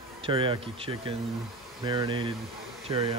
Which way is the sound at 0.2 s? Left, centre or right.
Centre.